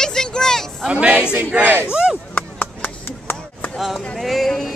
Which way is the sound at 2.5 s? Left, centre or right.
Left.